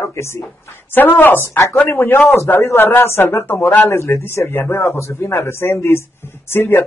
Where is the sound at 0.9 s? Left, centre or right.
Left.